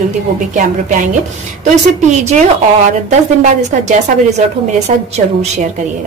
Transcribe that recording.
जल्दी वो भी कैमरे पे आएंगे। तो इसे पीजिए और 10 दिन बाद इसका जैसा भी रिजल्ट हो मेरे साथ जरूर शेयर करिएगा।